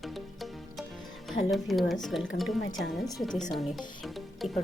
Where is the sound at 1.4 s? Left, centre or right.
Centre.